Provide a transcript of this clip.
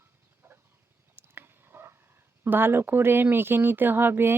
ভালো করে মেখে নিতে হবে।